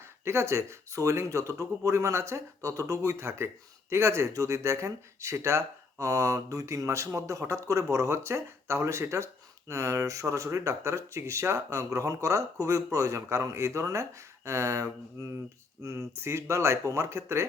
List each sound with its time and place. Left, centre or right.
0.3 s speech: right